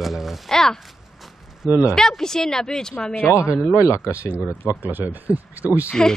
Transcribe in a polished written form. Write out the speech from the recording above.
Peale või? Jaa. No näe. Peabki sinna püüdma minema. See ahven on lollakas siin, kurat, vakla sööb. Miks ta ussi?